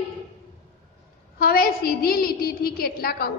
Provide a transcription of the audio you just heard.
હવે સીધી લીટીથી કેટલાક અંકો.